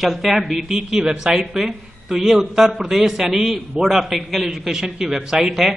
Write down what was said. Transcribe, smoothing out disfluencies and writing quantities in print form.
चलते हैं बीटी की वेबसाइट पे। तो ये उत्तर प्रदेश यानी board of technical education की वेबसाइट है।